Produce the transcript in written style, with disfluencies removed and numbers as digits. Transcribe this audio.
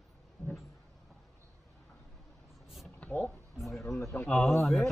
Oh, mayroon na siyang Oo, ano.